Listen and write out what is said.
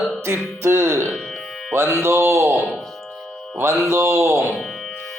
தித்து வந்தோம் வந்தோம்.